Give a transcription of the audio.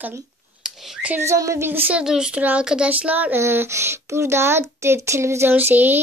Bakalım. Televizyon ve bilgisayar dönüştürüyor arkadaşlar. Burada televizyon şeyi.